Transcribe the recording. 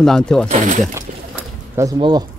나한테 와서 안 돼. 가서 먹어.